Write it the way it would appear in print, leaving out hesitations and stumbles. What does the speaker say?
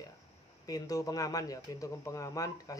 Pintu pengaman ya, pintu pengaman.